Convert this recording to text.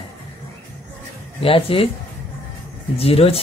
क्या चीज? 0।